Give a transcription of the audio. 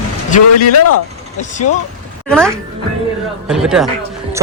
ജോലിയിലാണോ? അയ്യോ, വെൽവെറ്റാ.